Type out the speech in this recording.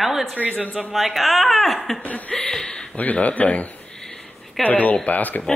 Balance reasons, I'm like, ah! Look at that thing. It's like a little basketball.